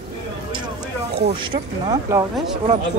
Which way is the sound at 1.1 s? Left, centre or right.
Centre.